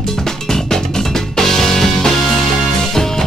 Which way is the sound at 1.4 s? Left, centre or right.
Centre.